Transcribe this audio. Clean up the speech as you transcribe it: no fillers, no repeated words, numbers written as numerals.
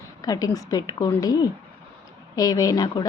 Cuttings పెట్టుకోండి ఏవైనా కూడా.